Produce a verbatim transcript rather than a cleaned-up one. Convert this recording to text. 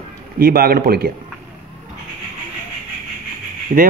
ഈ ഭാഗം പൊളിക്കുക. ഇതേ.